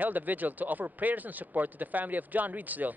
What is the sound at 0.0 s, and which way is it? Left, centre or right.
Speech, right.